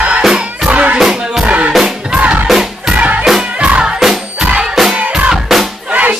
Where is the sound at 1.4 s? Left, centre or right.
Right.